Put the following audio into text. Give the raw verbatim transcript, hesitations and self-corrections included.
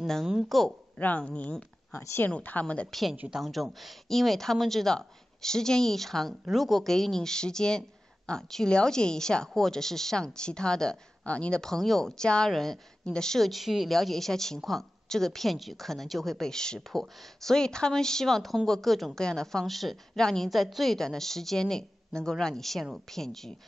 能够让您啊陷入他们的骗局当中，因为他们知道时间一长，如果给予您时间啊去了解一下，或者是上其他的啊你的朋友、家人、你的社区了解一下情况，这个骗局可能就会被识破。所以他们希望通过各种各样的方式，让您在最短的时间内能够让你陷入骗局。